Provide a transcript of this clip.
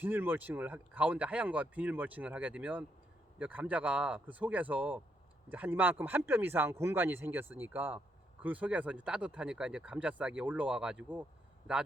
비닐 멀칭을 가운데 하얀 거 비닐 멀칭을 하게 되면 이제 감자가 그 속에서 이제 한 이만큼 한 뼘 이상 공간이 생겼으니까 그 속에서 이제 따뜻하니까 이제 감자싹이 올라와 가지고.